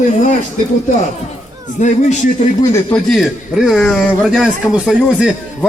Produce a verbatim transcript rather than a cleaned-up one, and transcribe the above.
Наш депутат з найвищої трибуни тоді ре- в Радянському Союзі.